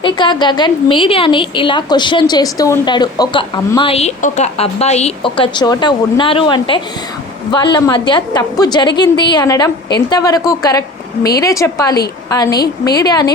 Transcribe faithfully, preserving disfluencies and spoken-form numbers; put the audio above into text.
ఇక గగన్ మీడియాని ఇలా క్వశ్చన్ చేస్తూ ఉంటాడు. ఒక అమ్మాయి ఒక అబ్బాయి ఒక చోట ఉన్నారు అంటే వాళ్ళ మధ్య తప్పు జరిగింది అనడం ఎంతవరకు కరెక్ట్, మీరే చెప్పాలి అని మీడియాని.